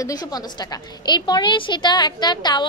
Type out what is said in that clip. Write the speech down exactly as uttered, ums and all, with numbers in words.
দুইশো পঞ্চাশ টাকা। এরপরে সেটা একটা টাওয়াল।